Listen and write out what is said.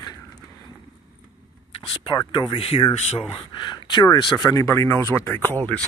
It's parked over here, so curious if anybody knows what they call this.